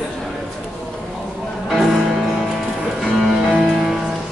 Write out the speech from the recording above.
(no speech)